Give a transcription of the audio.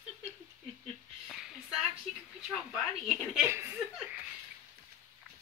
Your socks, you can put your whole body in it.